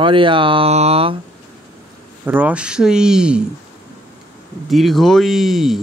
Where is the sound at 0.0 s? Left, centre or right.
Right.